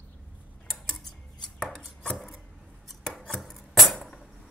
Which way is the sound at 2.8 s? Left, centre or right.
Centre.